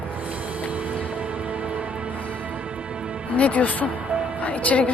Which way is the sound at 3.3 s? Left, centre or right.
Left.